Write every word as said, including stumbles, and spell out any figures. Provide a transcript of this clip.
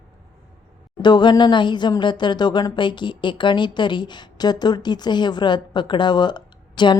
दोघांना नाही जमलं तर दोघांपैकी एकाने तरी चतुर्थीचं हे व्रत पकडावं. ज्यांना.